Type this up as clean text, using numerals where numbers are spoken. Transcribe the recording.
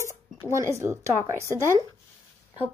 One is darker. So then, hope.